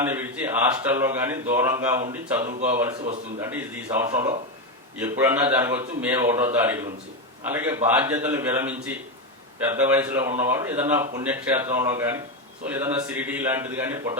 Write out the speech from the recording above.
విడిచి హాస్టల్లో కానీ దూరంగా ఉండి చదువుకోవాల్సి వస్తుంది. అంటే ఇది ఈ సంవత్సరంలో ఎప్పుడన్నా జరగవచ్చు, మే 1వ తారీఖు నుంచి. అలాగే బాధ్యతలు విరమించి పెద్ద వయసులో ఉన్నవాడు ఏదన్నా పుణ్యక్షేత్రంలో కానీ, సో ఏదన్నా షిరిడి లాంటిది కానీ, పుట్ట.